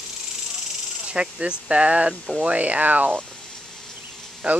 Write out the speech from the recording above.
Check this bad boy out. Oh